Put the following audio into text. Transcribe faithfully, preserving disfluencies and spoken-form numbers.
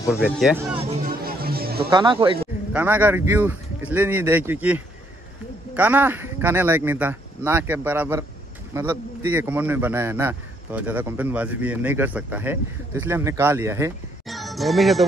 ऊपर बैठ के। तो खाना को एक खाना का रिव्यू इसलिए नहीं दे क्योंकि खाना खाने लायक नहीं था ना के बराबर, मतलब ठीक है कॉमन में बनाया है ना, तो ज़्यादा कंप्लेन बाजी भी नहीं कर सकता है, तो इसलिए हमने खा लिया है।